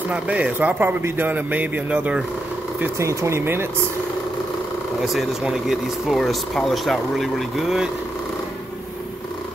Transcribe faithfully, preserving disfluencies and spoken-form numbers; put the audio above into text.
Not bad. So I'll probably be done in maybe another fifteen, twenty minutes. Like I said, I just wanna get these floors polished out really, really good.